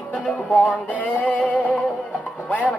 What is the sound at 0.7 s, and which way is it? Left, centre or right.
Music, right.